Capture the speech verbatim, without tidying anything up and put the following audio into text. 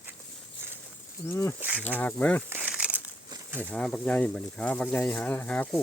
อืมหาหักเบิ่ง ไปหาบักใหญ่บัดนี้ขาบักใหญ่หาหาคู่